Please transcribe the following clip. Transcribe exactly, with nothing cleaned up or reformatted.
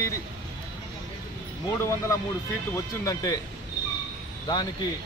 మూడు వందల మూడు సీట్లు వచ్చిందంటే దానికి.